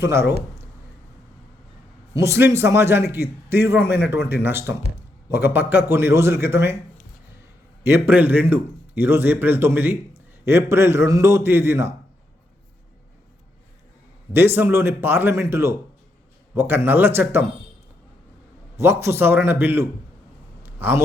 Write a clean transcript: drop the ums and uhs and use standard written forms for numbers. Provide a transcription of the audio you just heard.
చేస్తున్నారో ముస్లిం సమాజానికి తీవ్రమైనటువంటి నష్టం. ఒక పక్క కొన్ని రోజుల క్రితమే ఏప్రిల్ 2, ఈరోజు ఏప్రిల్ 9, ఏప్రిల్ 2వ తేదీన దేశంలోని పార్లమెంటులో ఒక నల్ల చట్టం వక్ఫ్ సవరణ బిల్లు.